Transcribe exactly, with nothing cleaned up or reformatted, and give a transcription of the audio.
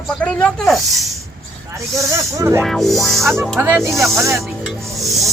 પકડી લો કે. કારીગર છે, કોણ છે? આ તો ફરેતી છે, ફરેતી.